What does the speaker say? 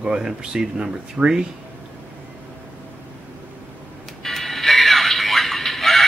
Go ahead and proceed to number 3. Take it down, Mr. Morton. Aye, aye.